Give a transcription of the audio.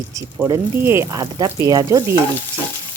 ফোড়ন দিয়ে আদটা পেঁয়াজও দিয়ে দিচ্ছি।